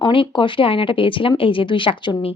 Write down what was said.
অনেক কষ্টে আয়নাটা পেয়েছিলাম। এই যে দুই শাকচুন্নি।